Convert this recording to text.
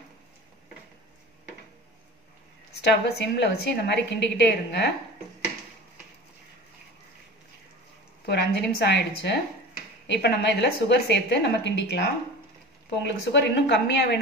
ஸ்டவ்வை சிம்மில் வச்சு இந்த மாதிரி கிண்டிக்கிட்டே இருங்க. இப்போ ஒரு 5 நிமிஷம் ஆயிடுச்சு. இப்போ நம்ம இதில் சுகர் சேர்த்து நம்ம கிண்டிக்கலாம். இப்போ உங்களுக்கு சுகர் இன்னும் கம்மியாக வேணும்.